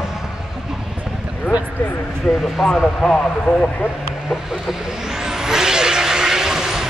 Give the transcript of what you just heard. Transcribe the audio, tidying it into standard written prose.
Drifting through the final part of Horsham.